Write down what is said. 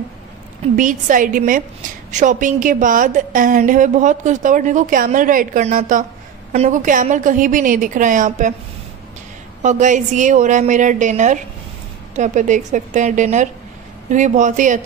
Beach side में shopping के बाद, एंड हमें बहुत कुछ था, बट मेरे को कैमल राइड करना था। हम लोग को कैमल कहीं भी नहीं दिख रहा है यहाँ पे। और गाइज़ ये हो रहा है मेरा डिनर, तो यहाँ पे देख सकते हैं डिनर, ये बहुत ही अच्छा।